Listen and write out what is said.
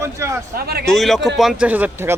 2,50,000 টাকা।